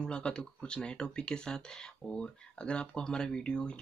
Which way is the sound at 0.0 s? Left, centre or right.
Centre.